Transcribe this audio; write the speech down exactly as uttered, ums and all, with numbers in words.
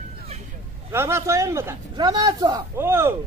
Rama soyen mata. Rama so. Oh.